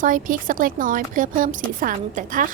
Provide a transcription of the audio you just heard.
ซอยพริกสักเล็กน้อยเพื่อเพิ่มสีสัน แต่ถ้า